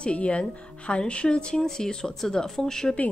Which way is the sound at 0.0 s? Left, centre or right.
Left.